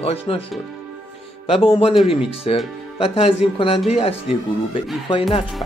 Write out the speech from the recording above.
آشنا شد و به عنوان remixer و تنظیم کننده اصلی گروه به ایفای نقش.